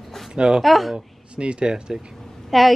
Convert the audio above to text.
Oh, sneeze-tastic. Oh,